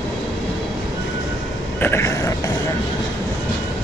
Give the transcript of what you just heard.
(no speech)